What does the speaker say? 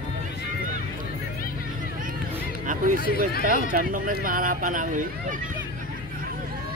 Aku isu wis tau jam 6 wis sarapan aku iki.